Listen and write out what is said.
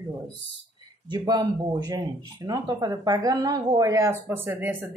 De bambu, gente. Não tô fazendo propaganda, não vou olhar as procedências.